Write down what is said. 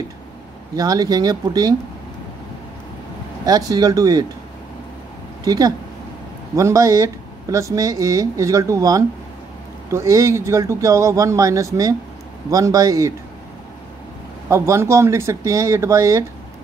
यहाँ लिखेंगे putting x equal to 8, ठीक है, 1/8 प्लस में a equal to 1, तो a equal to क्या होगा, 1 माइनस में 1/8। अब 1 को हम लिख सकते हैं 8/8।